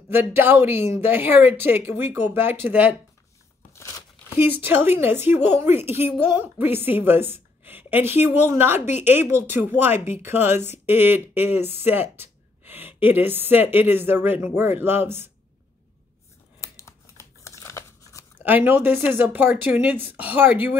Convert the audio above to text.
The doubting, the heretic, we go back to that. He's telling us he won't receive us. And he will not be able to. Why? Because it is set. It is set. It is the written word, loves. I know this is a part two, and it's hard. You